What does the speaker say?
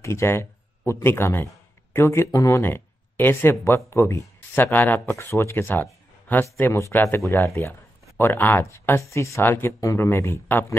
की जाए उतनी कम है, क्योंकि उन्होंने ऐसे वक्त को भी सकारात्मक सोच के साथ हंसते मुस्कुराते गुजार दिया और आज 80 साल की उम्र में भी अपने।